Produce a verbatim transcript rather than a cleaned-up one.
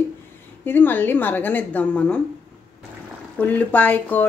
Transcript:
ఇది మళ్ళీ మరగనిద్దాం మనం. ఉల్లిపాయ.